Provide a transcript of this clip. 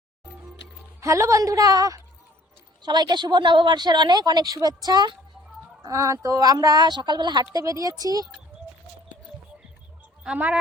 Hello বন্ধুরা, সবাইকে শুভ নববর্ষের অনেক অনেক শুভেচ্ছা। তো আমরা সকালবেলা হাঁটতে বেরিয়েছি। আমার।